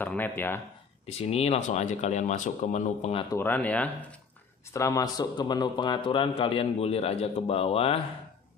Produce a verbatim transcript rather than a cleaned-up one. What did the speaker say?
Internet ya. Di sini langsung aja kalian masuk ke menu pengaturan ya. Setelah masuk ke menu pengaturan, kalian gulir aja ke bawah.